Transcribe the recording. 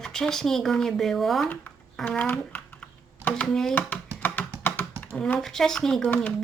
Wcześniej go nie było, ale później, no wcześniej go nie